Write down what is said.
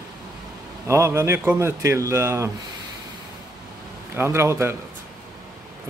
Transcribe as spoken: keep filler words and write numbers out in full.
Ja, vi har nu kommit till uh, andra hotellet.